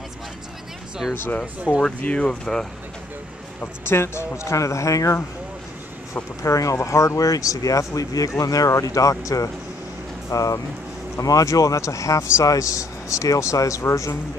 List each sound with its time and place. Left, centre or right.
1.0 s speech: centre
1.4 s speech: centre
2.0 s speech: centre
3.8 s a man's voice: left
6.4 s a man's voice: left